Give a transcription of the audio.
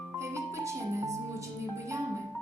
Хай відпочине, змучений боями.